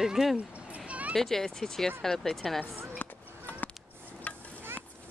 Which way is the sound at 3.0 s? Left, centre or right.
Left.